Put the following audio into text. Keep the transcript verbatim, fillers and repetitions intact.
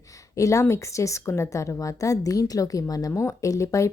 ఇలా మిక్స్ చేసుకున్న తర్వాత దీంట్లోకి మనము ఎల్లిపాయ.